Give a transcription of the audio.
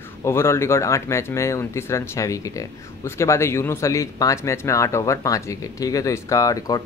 Overall record 8 match में 29 run 6 wicket है। उसके बाद है यूनुस अली, 5 मैच में 8 ओवर 5 विकेट, ठीक है। तो इसका रिकॉर्ड।